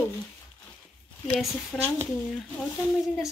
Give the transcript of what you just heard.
E essa fraldinha. Olha o tamanho dessa.